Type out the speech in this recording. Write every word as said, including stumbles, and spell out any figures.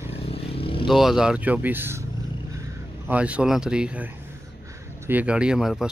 दो हज़ार चौबीस, आज सोलह तारीख है। तो ये गाड़ी हमारे पास।